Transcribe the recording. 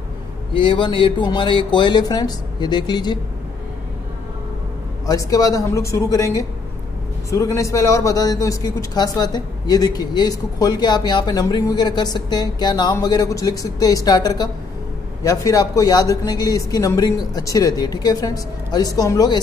ये A1 A2 हमारा ये कोयल है फ्रेंड्स, ये देख लीजिए। और इसके बाद हम लोग शुरू करेंगे। शुरू करने से पहले और बता देता हूँ इसकी कुछ खास बातें। ये देखिए, ये इसको खोल के आप यहाँ पे नंबरिंग वगैरह कर सकते हैं, क्या नाम वगैरह कुछ लिख सकते हैं स्टार्टर का, या फिर आपको याद रखने के लिए इसकी नंबरिंग अच्छी रहती है, ठीक है फ्रेंड्स। और इसको हम लोग